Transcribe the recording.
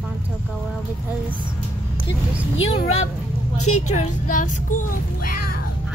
Want to go well because Europe teachers the school well.